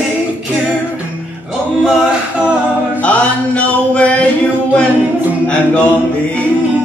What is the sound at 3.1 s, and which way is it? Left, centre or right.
Mantra, centre.